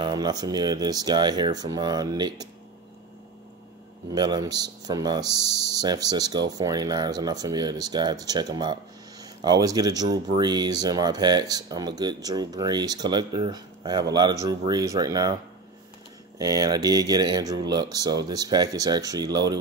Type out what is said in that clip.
I'm not familiar with this guy here from Nick Mellums from San Francisco 49ers. I'm not familiar with this guy. I have to check him out. I always get a Drew Brees in my packs. I'm a good Drew Brees collector. I have a lot of Drew Brees right now. And I did get an Andrew Luck. So this pack is actually loaded.